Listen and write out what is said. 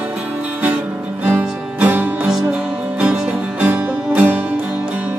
(no speech)